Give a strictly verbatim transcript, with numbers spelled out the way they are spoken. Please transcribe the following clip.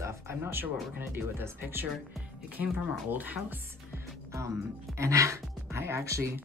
I'm not sure what we're gonna do with this picture. It came from our old house. Um, and I actually